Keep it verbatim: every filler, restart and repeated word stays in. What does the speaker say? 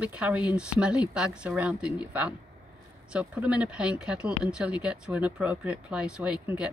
Be carrying smelly bags around in your van. So put them in a paint kettle until you get to an appropriate place where you can get